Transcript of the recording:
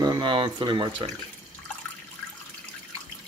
And now I'm filling my tank.